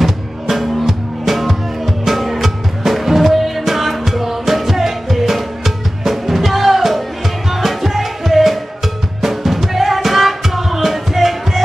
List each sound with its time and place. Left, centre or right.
0.0 s drum: centre
0.8 s music: centre